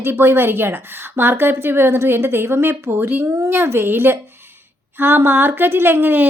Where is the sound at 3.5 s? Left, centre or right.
Right.